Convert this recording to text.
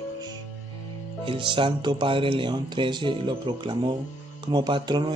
El Santo Padre León XIII lo proclamó como patrono.